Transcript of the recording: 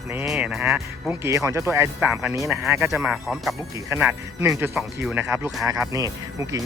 นี่นะฮะบุ้งกีของเจ้าตัว L13 คันนี้นะฮะก็จะมาพร้อมกับบุ้งกีขนาด 1.2 คิวนะครับลูกค้าครับนี่บุ้งกี